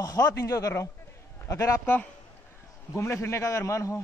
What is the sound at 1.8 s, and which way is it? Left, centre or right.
Speech, left.